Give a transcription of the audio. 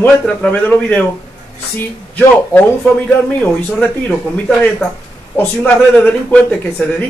Muestre a través de los videos si yo o un familiar mío hizo retiro con mi tarjeta o si una red de delincuentes que se dedica.